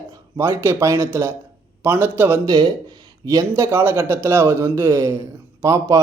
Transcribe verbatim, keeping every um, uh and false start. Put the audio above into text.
வாழ்க்கை பயணத்தில் பணத்தை வந்து எந்த காலகட்டத்தில் அது வந்து பாப்பா.